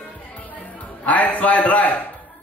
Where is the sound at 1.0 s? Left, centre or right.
Left.